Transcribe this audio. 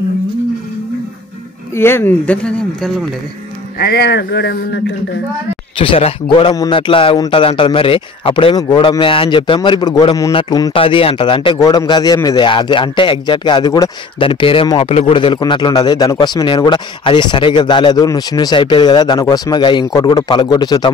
ఏం దాంట్లోనే తెల్లగా ఉండేది? అదే గోడం ఉన్నట్టు. చూసారా, గోడం ఉన్నట్ల ఉంటుంది అంటది. మరి అప్పుడేమో గోడమే అని చెప్పాము, మరి ఇప్పుడు గోడం ఉన్నట్లు ఉంటుంది అంటది. అంటే గోడం కాదు ఏమి ఇది, అది అంటే ఎగ్జాక్ట్గా అది కూడా దాని పేరేమో అప్పులు కూడా తెలుకున్నట్లు ఉండదు. దానికోసమే నేను కూడా అది సరిగ్గా దాలేదు, నుసి నుసి అయిపోయింది కదా, దానికోసమే ఇంకోటి కూడా పలగొట్టి చూద్దాం.